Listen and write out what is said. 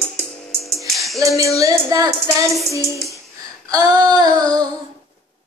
Let me live that fantasy. Oh.